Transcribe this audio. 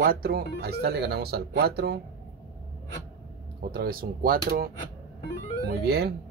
4, ahí está, le ganamos al 4. Otra vez un 4. Muy bien.